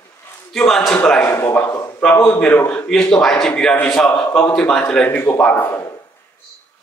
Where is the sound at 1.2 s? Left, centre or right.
Left.